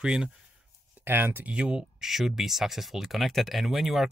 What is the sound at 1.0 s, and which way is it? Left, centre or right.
Speech, right.